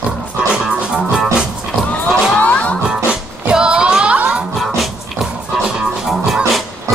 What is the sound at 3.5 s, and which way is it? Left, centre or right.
Music, centre.